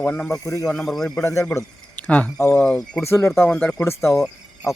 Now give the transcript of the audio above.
1 number ಕುರಿಗೆ 1 number ಮರಿ ಬಿಡು ಅಂತ ಹೇಳ್ಬಿಡುದು. ಅವು ಕುಡ್ಸಲ್ ಇರ್ತಾವ ಅಂತೇಳಿ ಕುಡಿಸ್ತಾವು. ಅವು.